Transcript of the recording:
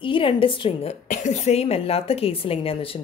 ഈ രണ്ട് string same അല്ലാത്ത കേസിൽ എങ്ങനെയാണെന്ന് വെച്ചിട്ടുണ്ടെങ്കിൽ.